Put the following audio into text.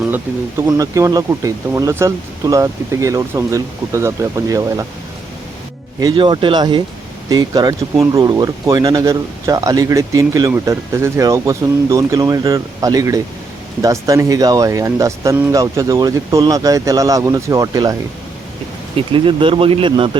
म्हणलं तिथे तो नक्की म्हणला कुठे, तर म्हणलं चल तुला तिथे गेल्यावर समजेल कुठं जातोय आपण जेवायला. हे जे हॉटेल आहे ते कराड चिपळूण रोडवर कोयनानगरच्या अलीकडे 3 किलोमीटर तसेच हेळावपासून 2 किलोमीटर अलीकडे दास्तान हे गाव आहे आणि दास्तान गावच्या जवळ जे टोल नाका आहे त्याला लागूनच हे हॉटेल आहे. इथले जे दर बघितलेत ना तर.